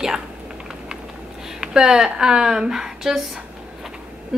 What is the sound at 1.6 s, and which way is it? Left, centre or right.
A woman's voice, centre.